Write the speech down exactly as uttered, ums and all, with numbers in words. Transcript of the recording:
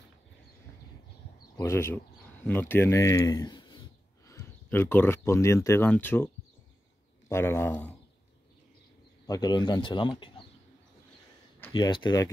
Pues eso, no tiene el correspondiente gancho para la para que lo enganche la máquina. Y a este de aquí.